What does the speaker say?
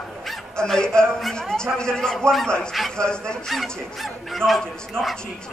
And the telly's only got one race because they cheated. Nigel, it's not cheating.